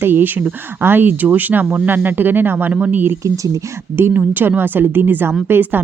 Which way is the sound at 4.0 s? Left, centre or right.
Right.